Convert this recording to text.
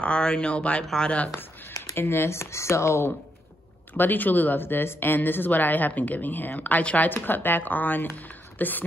Are no byproducts in this, so Buddy truly loves this, and this is what I have been giving him. I tried to cut back on the